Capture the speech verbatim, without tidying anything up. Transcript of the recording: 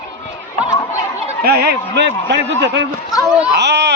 এই এই বাড়ি বুঝছে।